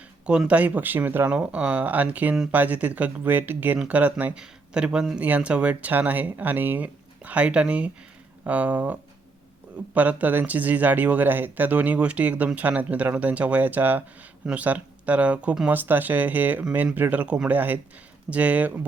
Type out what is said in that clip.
कोणताही पक्षी मित्रांनो आणखीन पाहिजे तितकं वेट गेन करत नाही, तरी पण यांचं वेट छान आहे आणि हाईट आणि परत त्यांची जी जाडी वगैरे आहे त्या दोन्ही गोष्टी एकदम छान आहेत मित्रांनो त्यांच्या वयाच्या नुसार. तर खूप मस्त असे हे मेन ब्रीडर कोंबडे आहेत जे.